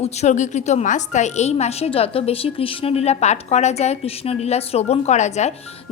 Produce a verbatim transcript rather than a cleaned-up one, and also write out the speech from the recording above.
উৎসর্গীকৃত মাস। তাই এই মাসে যত বেশি কৃষ্ণলীলা পাঠ করা যায়, কৃষ্ণলীলা শ্রবণ করা যায়।